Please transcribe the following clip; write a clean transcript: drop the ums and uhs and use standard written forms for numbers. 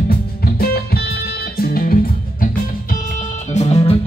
(no speech)